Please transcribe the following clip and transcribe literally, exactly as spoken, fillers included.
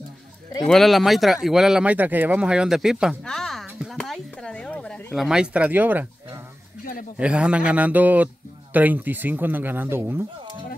Igual a la maestra, igual a la maestra que llevamos allá donde Pipa. Ah, la maestra de obra. La maestra de obra. Esas andan ganando treinta y cinco, andan ganando uno.